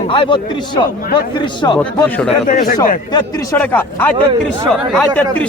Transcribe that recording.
আয় 3200, 3200, 3200 টাকা। 3300, 3300 টাকা, আয় 3300, আয় 33।